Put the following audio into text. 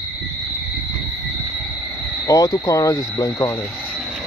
All two corners is blind corners.